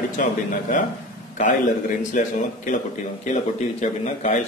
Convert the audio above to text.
அடித்தோம் அப்படின்னாக்கா காயில் இருக்கிற இன்சுலேஷன்லாம் கீழே கொட்டிடும். கீழே கொட்டிடுச்சு அப்படின்னா காயில்.